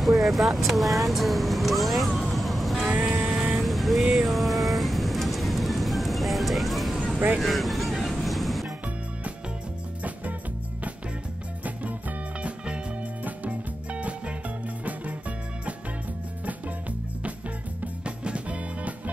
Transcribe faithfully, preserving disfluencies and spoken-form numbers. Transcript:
We're about to land in Niue, and we are landing right now.